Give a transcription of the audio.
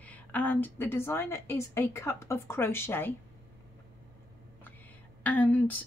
And the designer is A Cup of Crochet, and